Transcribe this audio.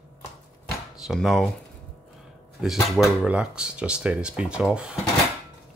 So now this is well relaxed. Just take this piece off.